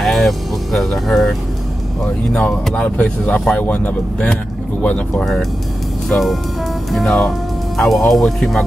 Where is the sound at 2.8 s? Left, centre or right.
Left.